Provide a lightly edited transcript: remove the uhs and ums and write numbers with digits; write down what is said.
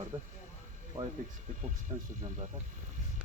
Vardı. O Apex Epoxy'den süreceğim zaten.